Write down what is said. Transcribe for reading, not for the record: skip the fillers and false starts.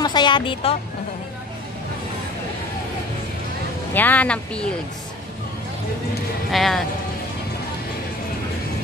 Masaya dito. Yan ang fields. Ayan.